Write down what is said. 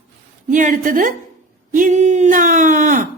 ഇനി അടുത്തത് ഇന്നാ.